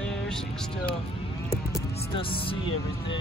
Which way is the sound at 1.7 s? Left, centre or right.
Centre.